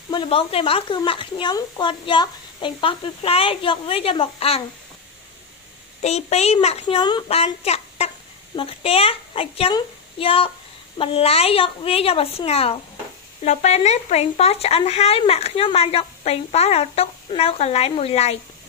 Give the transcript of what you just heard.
មុនដំបូងគេមកគឺម៉ាក់ខ្ញុំគាត់យកប៉េងប៉ោះពីរផ្លែយកវាយកមកអាំង។ ទី2ម៉ាក់ខ្ញុំបានចាក់ទឹកមកខ្ទះហើយចឹងយកបន្លែយកវាយកមកស្ងោរ។ នៅពេលនេះប៉េងប៉ោះឆ្អិនហើយម៉ាក់ខ្ញុំបានយកប៉េងប៉ោះទៅទុកនៅកន្លែងមួយឡែក។